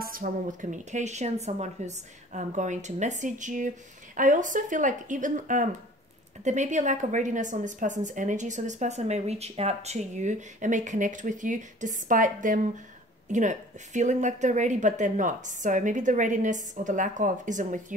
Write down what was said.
Someone with communication, someone who's going to message you. I also feel like even there may be a lack of readiness on this person's energy. So this person may reach out to you and may connect with you despite them, you know, feeling like they're ready, but they're not. So maybe the readiness or the lack of isn't with you.